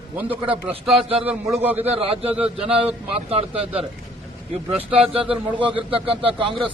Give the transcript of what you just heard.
ಒಂದು ಕಡೆ ಭ್ರಷ್ಟಾಚಾರದಲ್ಲಿ ಮುಳುಗೋಗಿದೆ. ರಾಜ್ಯದ ಜನ ಇವತ್ತು ಮಾತನಾಡ್ತಾ ಇದ್ದಾರೆ. ಈ ಭ್ರಷ್ಟಾಚಾರದಲ್ಲಿ ಮುಳುಗೋಗಿರ್ತಕ್ಕಂಥ ಕಾಂಗ್ರೆಸ್.